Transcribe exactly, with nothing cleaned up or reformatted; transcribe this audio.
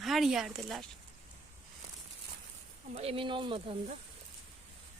Her yerdeler. Ama emin olmadan da.